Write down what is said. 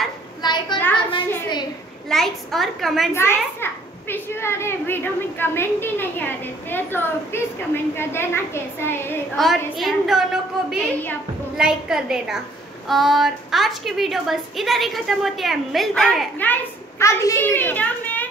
Like और comment से। Likes और कमेंट से। पिछले वाले वीडियो में कमेंट ही नहीं आ रहे थे, तो प्लीज कमेंट कर देना कैसा है। और इन दोनों को भी लाइक कर देना। और आज की वीडियो बस इधर ही खत्म होती है, मिलते हैं गाइस अगली वीडियो में।